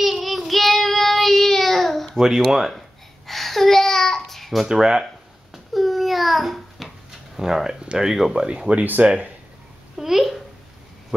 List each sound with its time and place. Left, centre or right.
0.0 s child singing: centre
2.1 s speech: centre
3.3 s a sound: centre
4.6 s speech: centre
5.5 s babbling: centre
8.1 s speech: centre
8.8 s speech: right
9.9 s a child's voice: centre